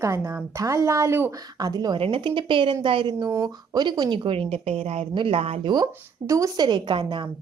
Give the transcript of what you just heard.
കാ നാം ഥാ ലാലു. അതിൽ ഒരെണ്ണത്തിന്റെ പേരെന്തായിരുന്നു? ഒരു കുഞ്ഞിക്കോഴിന്റെ പേരായിരുന്നു ലാലു. ദൂസരെ കാ നാം.